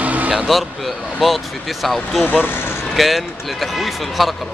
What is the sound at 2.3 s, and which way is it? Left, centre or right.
Speech, left.